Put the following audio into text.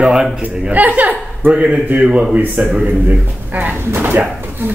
No, I'm kidding. We're going to do what we said we're going to do. All right. Yeah.